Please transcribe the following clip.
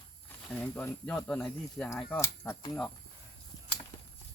แขนงตัวยอดตัวไหนที่เสียหายก็ตัดทิ้งออก